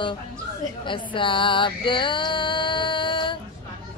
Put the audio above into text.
Sabda.